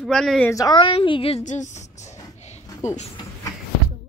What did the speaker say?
Running his arm, he just oof.